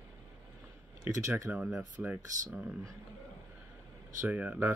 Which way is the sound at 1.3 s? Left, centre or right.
Right.